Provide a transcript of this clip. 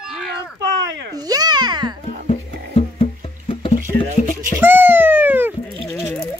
You're on fire! Yeah! Yeah, that was the thing. Woo!